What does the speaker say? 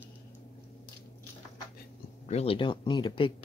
Really don't need a big